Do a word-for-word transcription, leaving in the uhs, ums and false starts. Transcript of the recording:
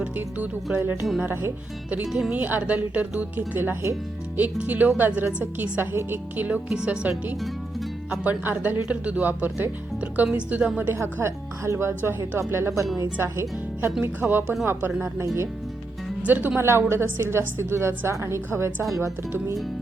वरती दूध उकळायला ठेवणार आहे. तर इथे मी अर्धा लिटर दूध घेतलेलं आहे. एक किलो गाजराचा किस आहे. एक किलो किसासाठी आपण अर्धा लिटर दूध वापरतोय. तर कमीच दुधामध्ये हा खा हलवा जो आहे तो आपल्याला बनवायचा आहे. ह्यात मी खवा पण वापरणार नाहीये. जर तुम्हाला आवडत असेल जास्ती दुधाचा आणि खव्याचा हलवा तर तुम्ही.